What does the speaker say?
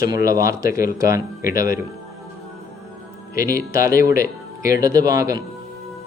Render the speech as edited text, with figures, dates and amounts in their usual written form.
വാർത്ത കേൾക്കാൻ ഇടവരും. ഇനി തലയുടെ ഇടത് ഭാഗം.